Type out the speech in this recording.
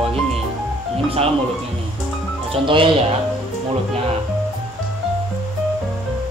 Gini. Ini misalnya mulutnya nih. Nah, contohnya ya, mulutnya.